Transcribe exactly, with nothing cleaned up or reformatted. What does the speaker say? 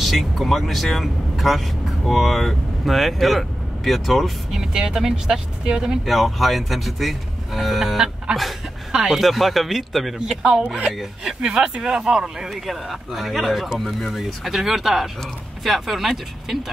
Sink og magnesíum, kalk og Nei, í alvöru. B tólf. Ég er með D-vitamín, sterkt D-vitamín. Já, high intensity. Uh, Hæ. Voruð þið að pakka vítamínum? Já. Mjög mikið. Mér fannst ég vera fáránleg þegar ég gerði það. En ég gerði það Nei, ég kom með mjög mikið, sko. Þetta eru fjórir dagar. Fjá, fjórar nætur, fimm dagar.